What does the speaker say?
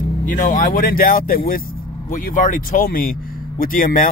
You know, I wouldn't doubt that with what you've already told me, with the amount